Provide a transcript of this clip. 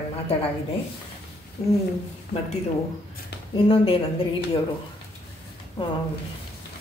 ಮಾತಾಡಾಗಿದೆ. ಮತ್ತಿದು ಇನ್ನೊಂದೇನೆಂದರೆ, ಇಲ್ಲಿಯವರು.